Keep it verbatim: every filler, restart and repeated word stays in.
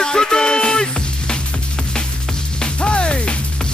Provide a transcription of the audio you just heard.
Like this. Hey!